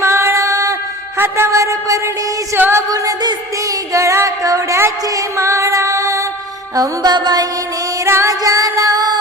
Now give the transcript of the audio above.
माळा, हातावर परडी शोभून दिसती, गळा कवड्याची माळा. अंबाबाईने राजाला.